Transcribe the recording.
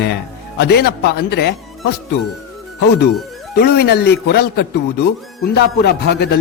ಅದೇನಪ್ಪ ಅಂದ್ರೆ ಹೊಸ್ತು. ಹೌದು, ತುಳುವಿನಲ್ಲಿ ಕೊರಲ್ ಕಟ್ಟುವುದು, ಕುಂದಾಪುರ ಭಾಗದಲ್ಲಿ.